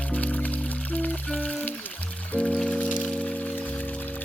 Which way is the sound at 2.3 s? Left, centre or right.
Centre.